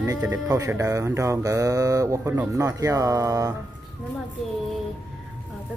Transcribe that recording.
Nej cov niam phauj sawv daws nrog nkawd ua qhob noom noj thiab os. Hnub no ces peb